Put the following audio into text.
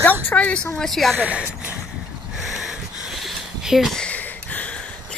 Don't try this unless you have a dog. Here.